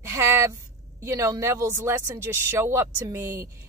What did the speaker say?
Have, you know, Neville's lesson just show up to me.